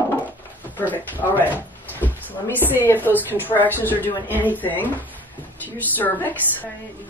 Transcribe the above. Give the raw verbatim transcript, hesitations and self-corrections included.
Perfect. All right. So let me see if those contractions are doing anything to your cervix.